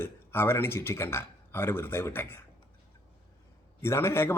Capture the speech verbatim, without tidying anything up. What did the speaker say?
അവരാണ് ശിക്ഷിക്കണ്ട, അവരെ വെറുതെ വിട്ടേക്കുക. ഇതാണ് ഏക.